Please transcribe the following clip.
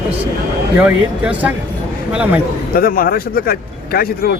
जेव्हा येईल तेव्हा सांग, मला माहिती. दादा, महाराष्ट्रातलं काय काय चित्र?